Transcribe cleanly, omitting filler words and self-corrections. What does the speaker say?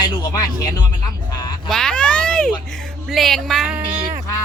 ลูกออกมาแขนนึกว่ามันล่ำขาค่ะ ว้ายแรงมาก บีบค่ะ